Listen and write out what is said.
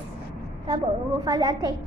Tá bom, eu vou fazer até.